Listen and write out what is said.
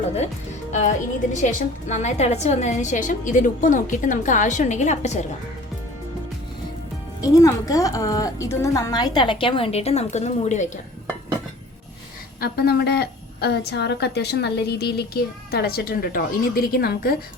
ഇനി ഇതിന് ശേഷം നന്നായി തിളച്ച് വന്നതിന് ശേഷം ഇതിന്റെ ഉപ്പ് നോക്കിയിട്ട് നമുക്ക് ആവശ്യമുണ്ടെങ്കിൽ അപ്പം ചേർക്കാം. ഇനി നമുക്ക് ഇതൊന്ന് നന്നായി തിളയ്ക്കാൻ വേണ്ടിയിട്ട് നമുക്കൊന്ന് മൂടി വയ്ക്കാം. അപ്പം നമ്മുടെ ചാറൊക്കെ അത്യാവശ്യം നല്ല രീതിയിലേക്ക് തിളച്ചിട്ടുണ്ട് കേട്ടോ. ഇനി ഇതിലേക്ക് നമുക്ക്